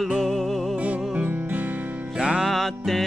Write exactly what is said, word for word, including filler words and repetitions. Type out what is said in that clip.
Já tem.